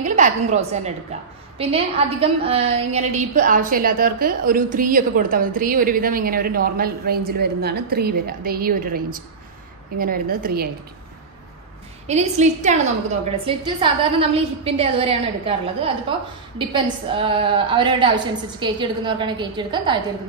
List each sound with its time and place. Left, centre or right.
0.0 s a woman's voice: centre
12.1 s a woman's voice: centre